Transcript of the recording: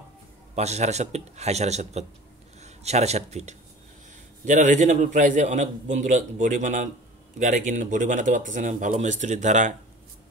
পাশে 7.5 fit, high 7.5 fit, 7.5 fit. যারা reasonable প্রাইসে, অনেক বন্ধুরা বডি বানা গাড়ি কিনে বডি বানাতে পারতেছে না ভালো মিস্ত্রির দ্বারা।